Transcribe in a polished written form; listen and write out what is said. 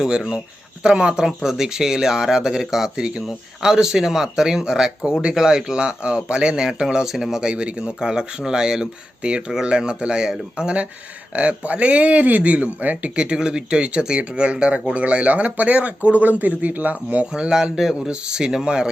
വരുന്നു. അത്രമാത്രം പ്രതീക്ഷയിൽ ആരാധകർ കാത്തിരിക്കുന്നു. ആ ഒരു സിനിമ അത്രയും റെക്കോർഡുകളായിട്ടുള്ള പല നേട്ടങ്ങളും ആ സിനിമ കൈവരിക്കുന്നു. കളക്ഷനിലായാലും തിയേറ്ററുകളുടെ എണ്ണത്തിലായാലും അങ്ങനെ പല രീതിയിലും ടിക്കറ്റുകൾ വിറ്റഴിച്ച തിയേറ്ററുകളുടെ റെക്കോർഡുകളായാലും അങ്ങനെ പല റെക്കോർഡുകളും തിരുത്തിയിട്ടുള്ള മോഹൻലാലിന്റെ ഒരു സിനിമ.